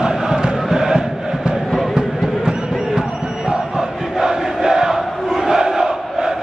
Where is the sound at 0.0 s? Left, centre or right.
Right.